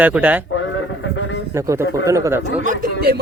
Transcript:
कुठे आहे? नको, तो फोटो नको दाखवू.